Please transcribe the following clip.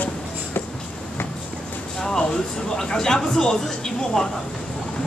大家好，我是师傅啊，感谢啊，不是，我是樱木花道。